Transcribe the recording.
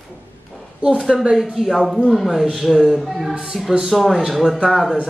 Houve também aqui algumas situações relatadas.